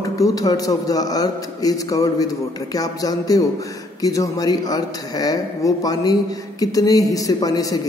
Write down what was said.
2/3 of the earth is covered with water. क्या आप जानते हो कि जो हमारी अर्थ है वो पानी कितने हिस्से पानी से घिरी?